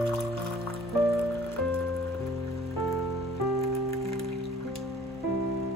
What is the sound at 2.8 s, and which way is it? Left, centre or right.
Rain on surface, centre.